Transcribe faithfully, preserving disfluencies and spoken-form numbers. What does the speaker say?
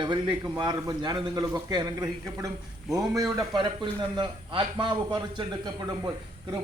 ലെവലിലേക്ക് മാറുമ്പോൾ ഞാൻ നിങ്ങളുമൊക്കെ അനുഗ്രഹിക്കപ്പെടും. ഭൂമിയുടെ പരപ്പിൽ നിന്ന് ആത്മാവ് പറിച്ചെടുക്കപ്പെടുമ്പോൾ കൃപ.